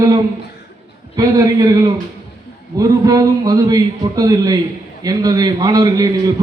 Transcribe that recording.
பேரறிஞர்களும் ஒருபோதும் மதுவை தொட்டதில்லை என்பதை மாணவர்களை நீங்கள்.